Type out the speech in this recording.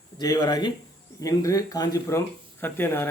ஜெய்வராகி. இன்று காஞ்சிபுரம் சத்யநாராயண.